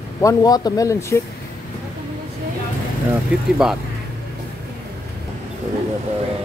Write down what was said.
One watermelon shake. 50 baht. So we got.